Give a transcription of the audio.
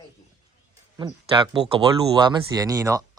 มันจากปุกก็บ่รู้ว่ามันเสียนี่เนาะ